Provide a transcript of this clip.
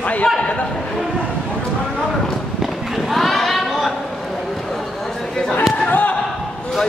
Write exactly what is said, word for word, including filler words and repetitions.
Nej, jeg er der.